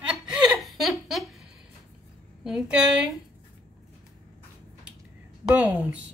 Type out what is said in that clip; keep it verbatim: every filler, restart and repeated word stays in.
Okay. Boom.